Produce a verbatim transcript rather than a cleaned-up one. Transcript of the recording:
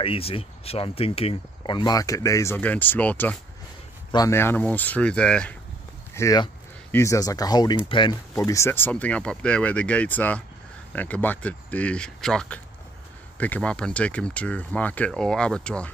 Easy. So I'm thinking on market days I'll go into slaughter, run the animals through there, here, use it as like a holding pen, probably set something up up there where the gates are, and come back to the truck, pick him up and take him to market or abattoir.